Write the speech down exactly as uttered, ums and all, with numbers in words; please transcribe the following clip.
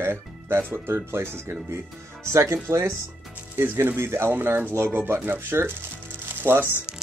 Okay, that's what third place is gonna be. Second place is gonna be the Element Arms logo button-up shirt, plus